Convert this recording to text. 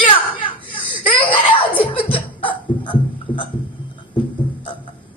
എങ്ങനെയാ ജീവിക്കുക?